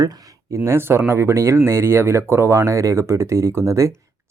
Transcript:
ഇന്ന് സ്വർണ്ണ വിപണിയിൽ നേരിയ വിലക്കുറവാണ് രേഖപ്പെടുത്തിയിരിക്കുന്നത്.